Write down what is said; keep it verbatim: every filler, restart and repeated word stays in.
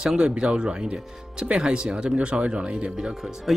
相对比较软一点，这边还行啊，这边就稍微软了一点，比较可惜。